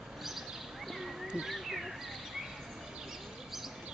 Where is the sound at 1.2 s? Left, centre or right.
Centre.